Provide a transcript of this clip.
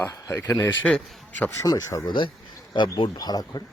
এখানে এসে সবসময় সর্বদাই বোট ভাড়া করে।